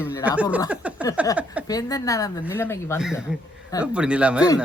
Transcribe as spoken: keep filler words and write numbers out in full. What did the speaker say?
இல்லடா, போடுறான். இப்ப நான் அந்த நிலைமைக்கு வந்தேன். எப்படி நிலைமை?